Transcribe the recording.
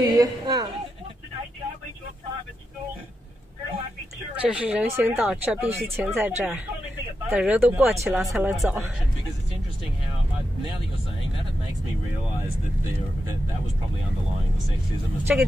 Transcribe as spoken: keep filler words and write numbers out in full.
鱼，嗯。这是人行道，车必须停在这儿，等人都过去了才能走。 Because it's interesting how I, now that you're saying that, it makes me realise that there that that was probably underlying the sexism as 这个。